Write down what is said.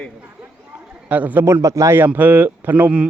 ตำบลบักได อำเภอพนม